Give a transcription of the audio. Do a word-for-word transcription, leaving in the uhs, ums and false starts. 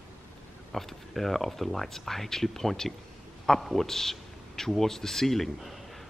Of the, uh, of the lights are actually pointing upwards towards the ceiling.